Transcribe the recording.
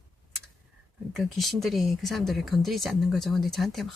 그 귀신들이 그 사람들을 건드리지 않는 거죠. 근데 저한테 막